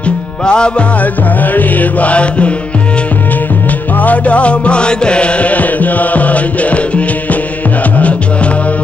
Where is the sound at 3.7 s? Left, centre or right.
Left.